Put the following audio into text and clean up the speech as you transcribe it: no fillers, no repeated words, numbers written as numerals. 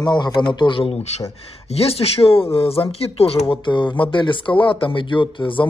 Аналогов она тоже лучше. Есть еще замки тоже вот в модели Скала, там идет замок.